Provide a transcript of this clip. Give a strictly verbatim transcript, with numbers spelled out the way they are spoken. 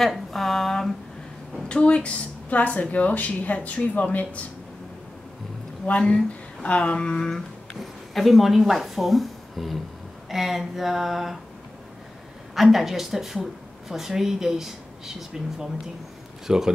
Um, two weeks plus ago, she had three vomits. One um, every morning white foam Mm. and uh, undigested food for three days. She's been vomiting. So.